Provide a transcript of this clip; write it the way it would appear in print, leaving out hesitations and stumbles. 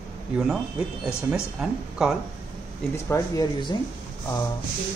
You know, with SMS and call. In this product we are using.